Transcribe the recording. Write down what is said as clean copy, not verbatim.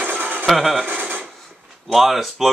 A lot of